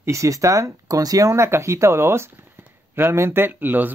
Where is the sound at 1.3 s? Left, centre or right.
Right.